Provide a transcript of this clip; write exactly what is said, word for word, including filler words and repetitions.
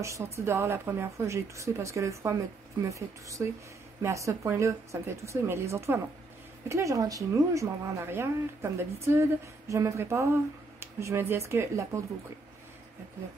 Je suis sortie dehors la première fois, j'ai toussé parce que le froid me, me fait tousser. Mais à ce point-là, ça me fait tousser, mais les autres fois, non. Fait que là, je rentre chez nous, je m'en vais en arrière, comme d'habitude, je me prépare, je me dis, est-ce que la porte va ouvrir? Fait que là,